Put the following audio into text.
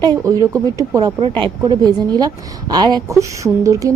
ওই রকম একটু পোড়া পোড়া টাইপ করে ভেজে নিলাম। আর খুব সুন্দর কিন্তু।